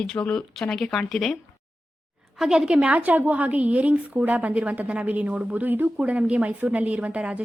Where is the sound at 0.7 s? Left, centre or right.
Centre.